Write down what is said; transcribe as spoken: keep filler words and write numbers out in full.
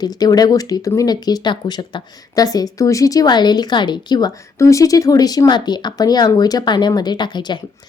तेवढ्या गोष्टी तुम्ही नक्कीच टाकू शकता. तसेच तुळशीची वाळलेली काडी किंवा तुळशीची थोडीशी माती आपण या आंघोळीच्या पाण्यामध्ये टाकायची आहे.